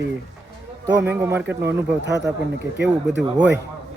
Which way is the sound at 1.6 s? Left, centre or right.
Right.